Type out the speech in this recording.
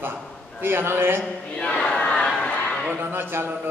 ပါ။ သိရနော်လေ။ သိရပါ။ ဟိုနဝ်ꩻ ဆရာလွန်